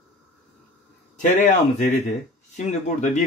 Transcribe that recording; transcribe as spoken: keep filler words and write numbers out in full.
Tereyağımız eridi. Şimdi burada bir